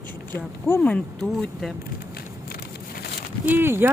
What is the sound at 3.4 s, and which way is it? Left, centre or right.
Speech, right.